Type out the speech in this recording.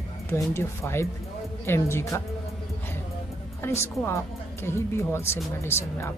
25 mg का है और इसको आप कहीं भी होलसेल मेडिसिन में आप।